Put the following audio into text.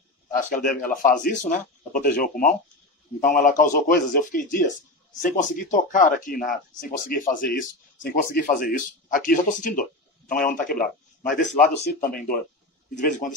Acho que ela faz isso, né? Para proteger o pulmão. Então ela causou coisas, eu fiquei dias sem conseguir tocar aqui em nada, sem conseguir fazer isso, sem conseguir fazer isso. Aqui eu já estou sentindo dor, então é onde está quebrado. Mas desse lado eu sinto também dor. E de vez em quando.